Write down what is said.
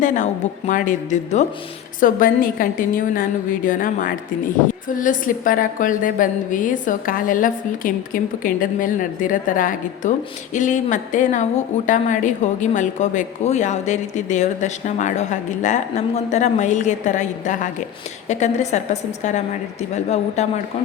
ನಾವು book ಮಾಡಿದ್ದಿದ್ದು. So ಬನ್ನಿ, continue ನಾನು ವೀಡಿಯೋನ ಮಾಡ್ತೀನಿ. ಫುಲ್ಲು ಸ್ಲಿಪ್ಪರ್ ಹಾಕ್ಕೊಳ್ದೆ ಬಂದ್ವಿ. ಸೊ ಕಾಲೆಲ್ಲ ಫುಲ್ ಕೆಂಪು ಕೆಂಪು ಕೆಂಡದ ಮೇಲೆ ನಡೆದಿರೋ ಥರ ಆಗಿತ್ತು. ಇಲ್ಲಿ ಮತ್ತೆ ನಾವು ಊಟ ಮಾಡಿ ಹೋಗಿ ಮಲ್ಕೋಬೇಕು. ಯಾವುದೇ ರೀತಿ ದೇವ್ರ ದರ್ಶನ ಮಾಡೋ ಹಾಗಿಲ್ಲ. ನಮಗೊಂಥರ ಮೈಲ್ಗೆ ಥರ ಇದ್ದ ಹಾಗೆ, ಯಾಕಂದರೆ ಸರ್ಪ ಸಂಸ್ಕಾರ ಮಾಡಿರ್ತೀವಲ್ವ, ಊಟ ಮಾಡ್ಕೊಂಡು.